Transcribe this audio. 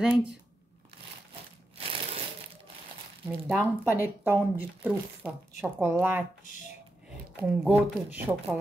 Gente, me dá um panetone de trufa, chocolate, com gotas de chocolate.